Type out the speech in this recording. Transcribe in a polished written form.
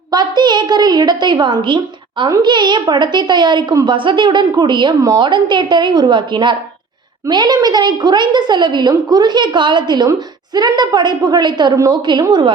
10 ஏக்கரில் இடத்தை வாங்கி அங்கேயே படத்தை தயாரிக்கும் வசதியுடன் கூடிய மாடர்ன் தியேட்டரை உருவாக்கினார். மேலும் இதனை குறைந்த செலவிலும் குறுகிய காலத்திலும் சிறந்த படைப்புகளை தரும் நோக்கிலும் உருவாக்கினார்.